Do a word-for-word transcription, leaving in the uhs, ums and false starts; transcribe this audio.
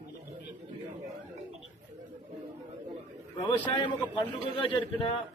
వ్యవసాయం ఒక పండుగగా జరిపిన.